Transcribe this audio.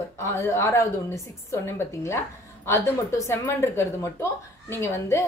ஆறாவது ஒன்று 6 சொன்னேன் பார்த்தீங்களா, அது மட்டும் செம்மண் இருக்கிறது மட்டும் நீங்கள் வந்து.